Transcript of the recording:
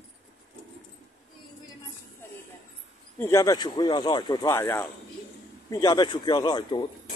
Mindjárt becsukja az ajtót, várjál. Mindjárt becsukja az ajtót.